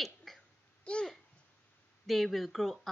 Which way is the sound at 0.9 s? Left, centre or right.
Left.